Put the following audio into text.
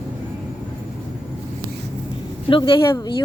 Look, they have.